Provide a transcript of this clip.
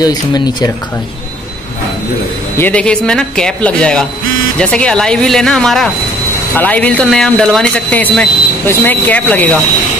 जो इसमें नीचे रखा है, ये देखिए इसमें ना कैप लग जाएगा। जैसे कि अलाई व्हील है ना हमारा, अलाई व्हील तो नया हम डलवा नहीं सकते हैं इसमें, तो इसमें एक कैप लगेगा।